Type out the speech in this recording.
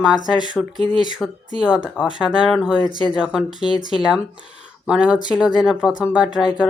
মাছ আর শুটকি দিয়ে সত্যি অসাধারণ হয়েছে। যখন খেয়েছিলাম মনে হচ্ছিল যেন প্রথমবার ট্রাই করা।